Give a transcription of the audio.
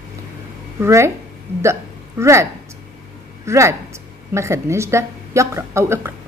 Red، read، read. ما خدناش ده يقرأ أو اقرأ.